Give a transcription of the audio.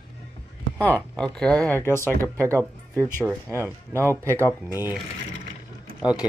Huh, okay, I guess I could pick up future him. No, pick up me. Okay.